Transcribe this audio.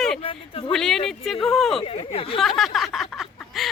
ভুলিয়ে নিচ্ছে গো।